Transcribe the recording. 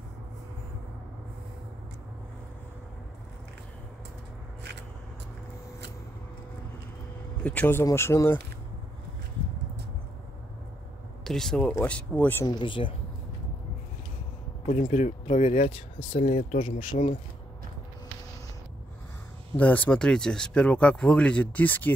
И что за машина? 308, друзья. Будем проверять остальные тоже машины. Да, смотрите, сперва как выглядят диски.